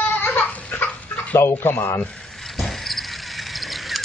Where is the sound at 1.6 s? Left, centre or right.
Left.